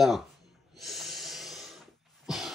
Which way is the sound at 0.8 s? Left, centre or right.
Centre.